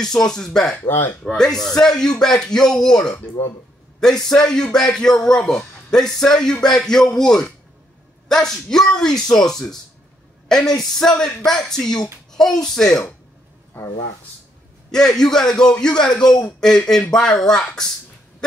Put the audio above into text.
Resources back. Right. They sell you back your water. The rubber. They sell you back your rubber. They sell you back your wood. That's your resources. And they sell it back to you wholesale. Our rocks. Yeah, you gotta go and buy rocks.